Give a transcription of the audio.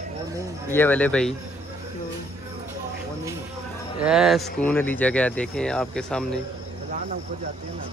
ये वाले भाई। सुकून वाली जगह है, देखें आपके सामने। ऊपर जाते हैं ना।